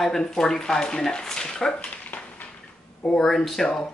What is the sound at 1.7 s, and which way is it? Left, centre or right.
Dog, left.